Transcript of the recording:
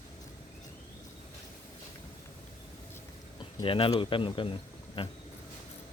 เดี๋ยวนะลูกแป๊บหนึ่งแป๊บหนึ่งอ่ะ